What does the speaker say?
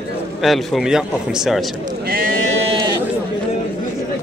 1125.